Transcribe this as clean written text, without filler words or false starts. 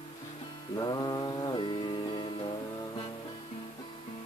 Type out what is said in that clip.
ないな。